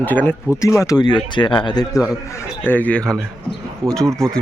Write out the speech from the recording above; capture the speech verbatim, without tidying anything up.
যেখানে প্রতিমা তৈরি হচ্ছে। হ্যাঁ, দেখতে পাবে এই যে এখানে প্রচুর প্রতিমা।